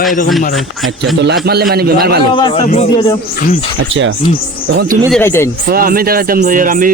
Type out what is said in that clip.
এরকম মারে। আচ্ছা, তো লাত মারলে মানে বেমার ভালো। আচ্ছা, এখন তুমি দেখাইতেন। আমি দেখাইতাম আমি।